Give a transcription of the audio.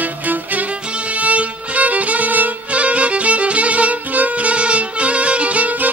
(no speech)